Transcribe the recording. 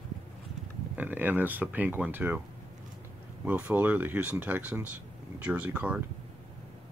And it's the pink one too. Will Fuller, the Houston Texans, jersey card.